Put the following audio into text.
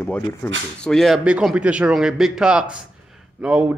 Boy do it for him too. So yeah, big competition around here, big talks. Now.